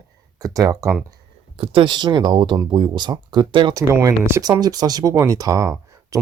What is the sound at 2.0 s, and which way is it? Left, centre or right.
Speech, right.